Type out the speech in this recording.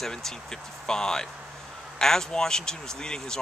1755. As Washington was leading his